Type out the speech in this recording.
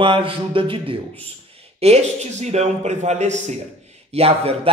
A ajuda de Deus, estes irão prevalecer e a